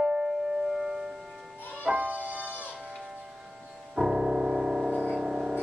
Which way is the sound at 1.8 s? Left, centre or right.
Right.